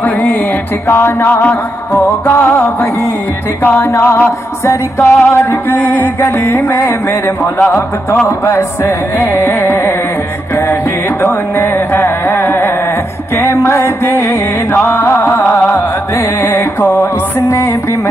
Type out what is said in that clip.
वही ठिकाना होगा, वही ठिकाना सरकार की गली में। मेरे मौला अब तो बस एक ही धुन है कि मदीना देखो। इसने भी।